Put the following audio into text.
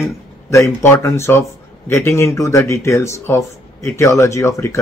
The importance of getting into the details of etiology of recurrent.